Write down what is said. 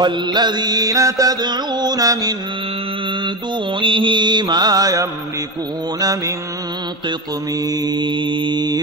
والذين تدعون من دونه ما يملكون من قطمير.